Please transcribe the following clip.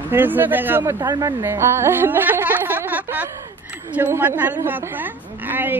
그래서 내가 너무 닮았네. 아, 네. 정말 닮았어? 아이.